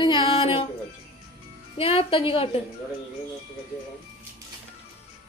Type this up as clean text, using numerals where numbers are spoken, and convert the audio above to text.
ഞാനോ? ഞാൻ തഞ്ഞി കാട്ട്.